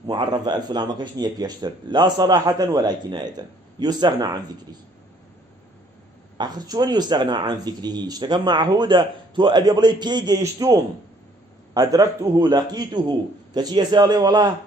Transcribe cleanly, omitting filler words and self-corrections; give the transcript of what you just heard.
معرف ألف لامەکەش نییە پێشتر، لا صراحة ولا كناية، يستغنى عن ذكره. آخر چۆن يستغنى عن ذكره؟ شتەکە معهودە، تۆ ئەبێ بڵێ پێی گەیشتوم، أدركته لقيته، کەچی ئێستا ئەڵێ وەڵا.